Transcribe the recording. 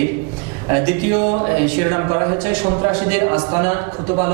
দ্বিতীয় শিরোনাম করা হয়েছে সন্ত্রাসীদের আস্তানা।